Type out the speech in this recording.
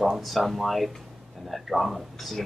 Strong sunlight and that drama of the scene.